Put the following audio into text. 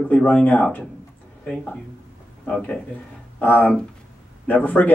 Quickly running out. Thank you. Okay. Never forget.